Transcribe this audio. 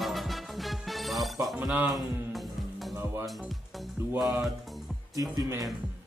Bapak menang melawan dua TV Man.